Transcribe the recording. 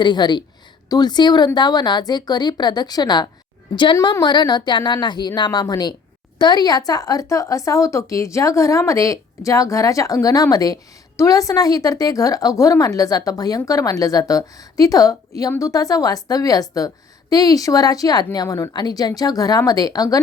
श्रीहरी. तुलसी वृंदावना जे करी प्रदक्षिणा, जन्म मरण त्यांना नाही नामा म्हणे. तर याचा अर्थ असा होतो की ज्या घरामध्ये, ज्या घराच्या अंगणामध्ये तुळस नाही तर ते घर अघोर मानलं जातं, भयंकर मानलं जातं. तिथं यमदूताचं वास्तव्य असतं, ते ईश्वराची आज्ञा म्हणून. आणि ज्यांच्या घरामध्ये अंगण